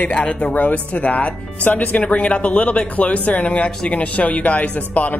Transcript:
They've added the rose to that. So I'm just going to bring it up a little bit closer, and I'm actually going to show you guys this bottom